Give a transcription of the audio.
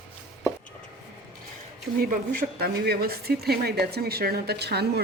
तुम्ही बघू शकता, मी व्यवस्थित हे मैद्याचं मिश्रण आता छान.